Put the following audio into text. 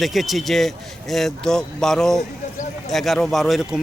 দেখেছি যে 12, 11, 12 এরকম।